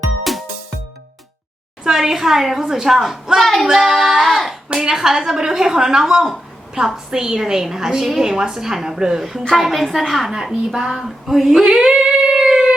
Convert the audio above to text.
สวัสดีค่ะเราเข้าสู่ช่อง วันเวอร์ วันนี้นะคะเราจะมาดูเพลงของน้องๆวง Proxie นั่นเองนะคะ ชื่อเพลงว่าสถานะเบลอเพิ่ง ใครเป็นสถานะนี้บ้าง โอ้ย